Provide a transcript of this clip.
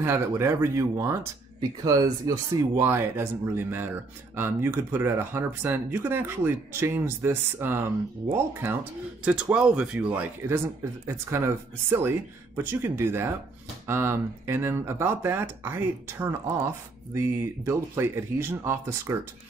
Have it whatever you want, because you'll see why it doesn't really matter. You could put it at 100%. You could actually change this wall count to 12 if you like. It doesn't, it's kind of silly, but you can do that. And then about that, I turn off the build plate adhesion off the skirt.